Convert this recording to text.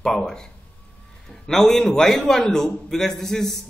Power. Now in while one loop, because this is